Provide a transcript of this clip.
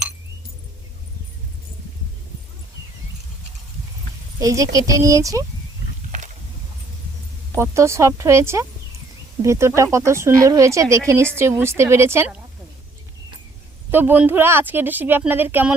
এই যে কেটে নিয়েছি, কত সফট হয়েছে, ভেতরটা কত সুন্দর হয়েছে, দেখে নিশ্চয়ই বুঝতে পেরেছেন। তো বন্ধুরা, আজকের রেসিপি আপনাদের কেমন